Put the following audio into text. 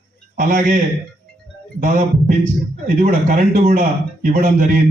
అలాగే దాదాపు ఇది కూడా కరెంటు కూడా ఇవ్వడం జరిగింది.